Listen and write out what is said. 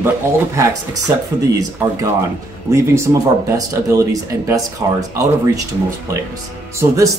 But all the packs except for these are gone, leaving some of our best abilities and best cards out of reach to most players. So this